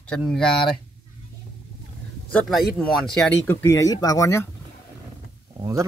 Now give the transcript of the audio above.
Chân ga đây. Rất là ít mòn, xe đi cực kỳ là ít bà con nhé. Rất.